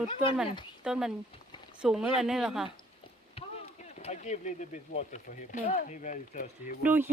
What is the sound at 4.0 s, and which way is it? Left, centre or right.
Speech, left.